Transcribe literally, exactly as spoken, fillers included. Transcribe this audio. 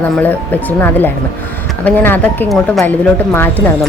നമ്മൾ വെച്ചിരുന്ന അതിലായിരുന്നു. അപ്പം ഞാൻ അതൊക്കെ ഇങ്ങോട്ട് വലുതിലോട്ട് മാറ്റി നടന്നു.